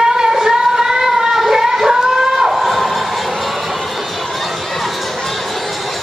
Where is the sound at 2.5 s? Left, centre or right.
Centre.